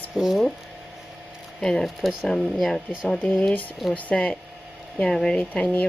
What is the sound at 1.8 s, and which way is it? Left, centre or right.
Speech, centre.